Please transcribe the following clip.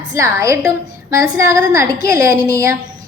മനസ്സിലായിട്ടും മനസ്സിലാകാതെ നടിക്കുകയല്ലേ അനിനിയ.